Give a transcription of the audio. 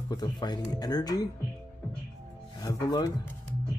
With a Fighting Energy, Avalugg.